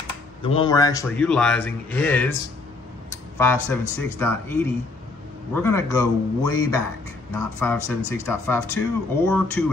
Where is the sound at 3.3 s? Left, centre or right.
Centre.